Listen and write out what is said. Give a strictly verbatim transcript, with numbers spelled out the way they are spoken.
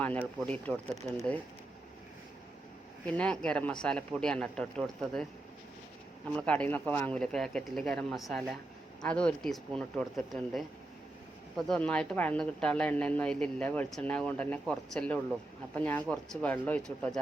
മഞ്ഞൾപ്പൊടി ഇട്ട് കൊടുത്തിട്ടുണ്ട്. പിന്നെ ഗരം മസാലപ്പൊടിയാണ് കേട്ടോ ഇട്ട് കൊടുത്തത്. നമ്മൾ കടയിൽ നിന്നൊക്കെ വാങ്ങൂലേ പാക്കറ്റിൽ ഗരം മസാല, അത് ഒരു ടീസ്പൂൺ ഇട്ട് കൊടുത്തിട്ടുണ്ട്. അപ്പോൾ ഇത് ഒന്നായിട്ട് വഴന്ന് കിട്ടാനുള്ള എണ്ണയൊന്നും അതിലില്ല, വെളിച്ചെണ്ണ കൊണ്ട് തന്നെ കുറച്ചല്ലേ ഉള്ളൂ. അപ്പം ഞാൻ കുറച്ച് വെള്ളം ഒഴിച്ചു കേട്ടോ.